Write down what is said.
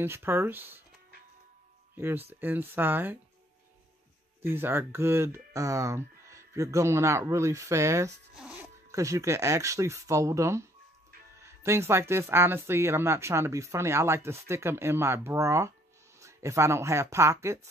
Purse. Here's the inside. These are good if you're going out really fast, because you can actually fold them. Things like this, honestly, and I'm not trying to be funny, I like to stick them in my bra if I don't have pockets.